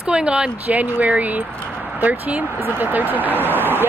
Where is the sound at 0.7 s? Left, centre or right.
Right.